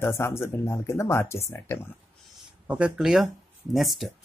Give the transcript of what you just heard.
దశాంశ భిన్నాల కింద మార్చేసినట్టే మనం. Okay, clear. Next.